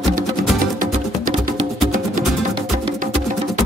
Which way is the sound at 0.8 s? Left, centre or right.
Right.